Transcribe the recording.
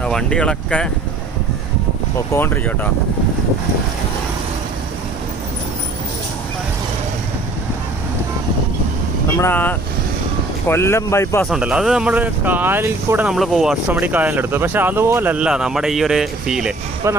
വണ്ടികളൊക്കെ പൊക്കോണ്ടിരിക്കും കേട്ടോ. നമ്മുടെ ആ കൊല്ലം ബൈപ്പാസ് ഉണ്ടല്ലോ, അത് നമ്മുടെ കായലിൽ കൂടെ നമ്മൾ പോകും, അഷ്ടമുടി കായലിനടുത്ത്. പക്ഷെ അതുപോലല്ല നമ്മുടെ ഈ ഒരു ഫീല്. ഇപ്പം.